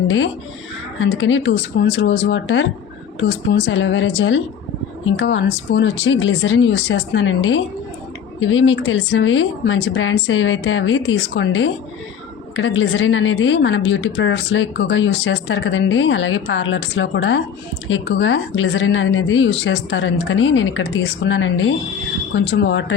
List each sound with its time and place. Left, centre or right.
0.9 s a woman's voice: left